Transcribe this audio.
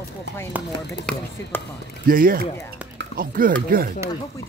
If we'll play anymore, but it's been super fun. Yeah. Yeah. Oh, good, good. I hope we